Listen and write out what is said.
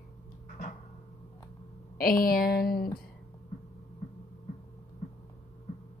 And